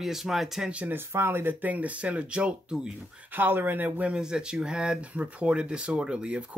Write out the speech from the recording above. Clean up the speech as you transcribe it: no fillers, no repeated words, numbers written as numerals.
My attention is finally the thing to send a jolt through you, hollering at women that you had reported disorderly. Of